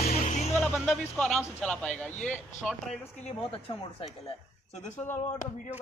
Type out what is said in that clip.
3 वाला बंदा भी इसको आराम से चला पाएगा। ये शॉर्ट राइडर्स के लिए बहुत अच्छा मोटरसाइकिल है। So this was all about the video.